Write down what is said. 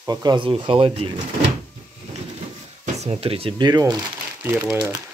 Показываю холодильник. Смотрите, берем первое.